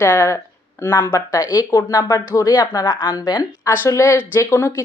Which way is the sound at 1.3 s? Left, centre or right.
Left.